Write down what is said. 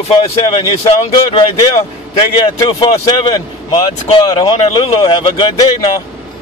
247, you sound good right there. Take care, 247. Mod Squad, Honolulu. Have a good day now.